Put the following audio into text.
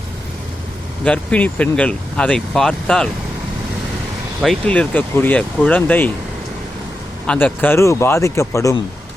கர்ப்பிணி பெண்கள் அதை பார்த்தால் வயிற்றில் இருக்கக்கூடிய குழந்தை அந்த கரு பாதிக்கப்படும்.